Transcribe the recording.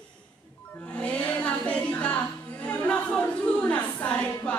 È la verità, è una fortuna stare qua.